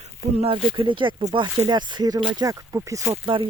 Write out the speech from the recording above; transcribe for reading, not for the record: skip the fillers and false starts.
Bunlar dökülecek, bu bahçeler sıyrılacak, bu pis otlar.